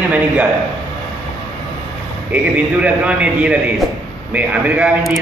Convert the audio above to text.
මැණික් ගල. ඒකේ පින්තූරයක් තමයි මේ තියලා තියෙන්නේ. මේ ඇමරිකාවෙන්.